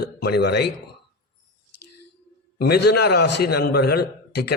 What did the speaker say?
மணி வரை. மிதுன ராசி நண்பர்கள் டிக்கெட்.